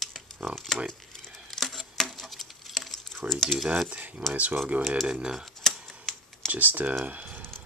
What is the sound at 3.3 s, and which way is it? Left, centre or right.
Speech, centre.